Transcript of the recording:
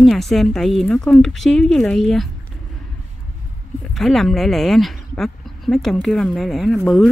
Nhà xem, tại vì nó có một chút xíu với lại phải làm lẹ lẹ nè, má chồng kêu làm lẹ lẹ nó bự.